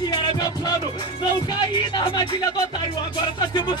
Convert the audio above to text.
Era meu plano, não cair na armadilha do otário. Agora tá sendo.